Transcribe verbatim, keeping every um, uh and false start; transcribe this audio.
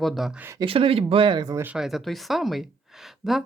Вода. Якщо навіть берег залишається той самий, да,